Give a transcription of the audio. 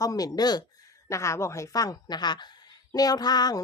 คอมเมนต์เด้อนะคะ บอกให้ฟังนะคะ แนวทาง